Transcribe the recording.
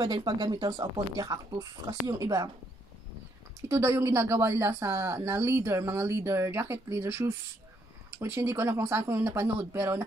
Pwedeng paggamitan sa Opuntia cactus. Kasi yung iba, ito daw yung ginagawa nila sa na leather, mga leather jacket, leather shoes. Which hindi ko alam kung saan ko yung napanood, pero.